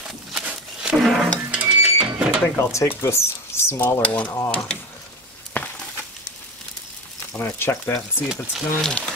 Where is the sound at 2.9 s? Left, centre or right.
Left.